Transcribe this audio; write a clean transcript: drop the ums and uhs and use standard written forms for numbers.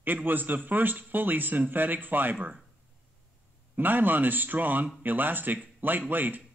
It was the first fully synthetic fiber. Nylon is strong, elastic, lightweight,